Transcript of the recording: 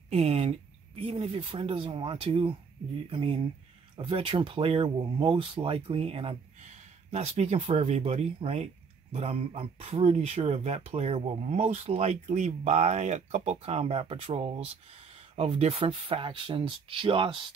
And even if your friend doesn't want to, I mean, a veteran player will most likely, and I'm not speaking for everybody, right? But I'm pretty sure a vet player will most likely buy a couple combat patrols of different factions just